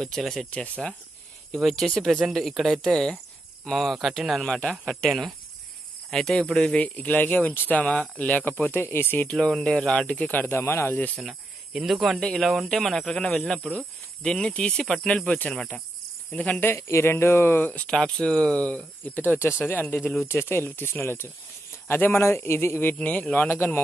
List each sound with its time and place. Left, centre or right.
0.0 s speech: centre
0.5 s speech: left
1.5 s speech: centre
4.4 s speech: centre; by 7.8 s left
7.8 s speech: centre
8.3 s speech: left
9.4 s speech: centre
10.5 s speech: left
11.2 s speech: centre
13.2 s speech: centre
16.6 s speech: left
17.8 s speech: centre
19.0 s speech: left
22.9 s speech: left